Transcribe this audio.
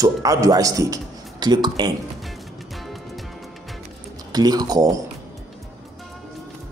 So how do I stake? Click N, click call.